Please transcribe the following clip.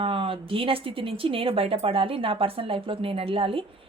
దీనస్థితి నుంచి నేను బయటపడాలి, నా పర్సనల్ లైఫ్లోకి నేను వెళ్ళాలి.